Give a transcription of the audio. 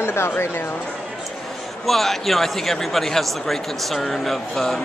About right now? Well, I think everybody has the great concern of